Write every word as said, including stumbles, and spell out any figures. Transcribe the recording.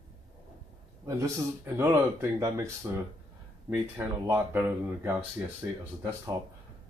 And this is another thing that makes the Mate ten a lot better than the Galaxy S eight as a desktop.